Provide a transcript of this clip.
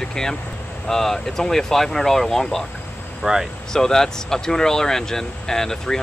Cam. It's only a $500 long block. Right. So that's a $200 engine and a $300.